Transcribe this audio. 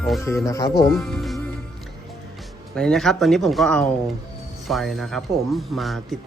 โอเคนะครับผม เลยนะครับ ตอนนี้ผมก็เอาไฟนะครับผมมาติด